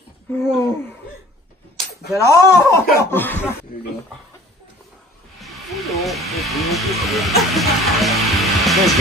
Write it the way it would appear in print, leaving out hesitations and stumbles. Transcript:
Is that all? Here you go.